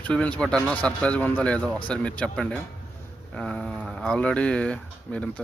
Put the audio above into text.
చూపించబట్టాను, సర్ప్రైజ్గా ఉందో లేదో ఒకసారి మీరు చెప్పండి. ఆల్రెడీ మీరు ఇంత.